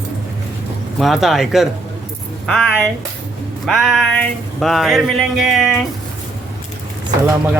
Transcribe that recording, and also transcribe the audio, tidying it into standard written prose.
मग आता ऐकर. Hi, bye. Bye. फिर मिलेंगे. चला मग.